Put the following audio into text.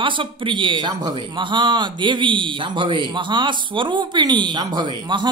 కైలాసప్రియే శాంభవే మహాదేవి శాంభవే మహాస్వరూపిణి శాంభవే.